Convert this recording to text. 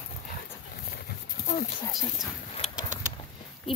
Evet. O güzel.